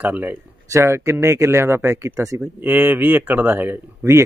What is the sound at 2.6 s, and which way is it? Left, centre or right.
Speech, centre.